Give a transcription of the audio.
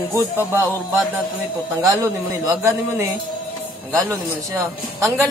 Good pa ba or bad na to nito, tanggalon nimo ni, luwagan nimo ni. Tanggalon nimo siya. Tanggal.